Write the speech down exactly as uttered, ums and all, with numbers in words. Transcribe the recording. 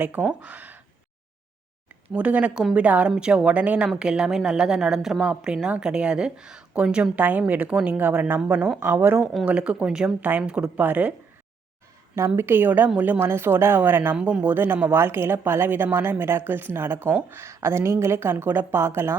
கிடைக்கும். முருகனை கும்பிட ஆரம்பித்த உடனே நமக்கு எல்லாமே நல்லதாக நடந்துருமா அப்படின்னா கிடையாது. கொஞ்சம் டைம் எடுக்கும். நீங்கள் அவரை நம்பணும். அவரும் உங்களுக்கு கொஞ்சம் டைம் கொடுப்பாரு. நம்பிக்கையோட முழு மனசோட அவரை நம்பும்போது நம்ம வாழ்க்கையில் பல விதமான மிராக்கிள்ஸ் நடக்கும். அதை நீங்களே கண்கூட பார்க்கலாம்.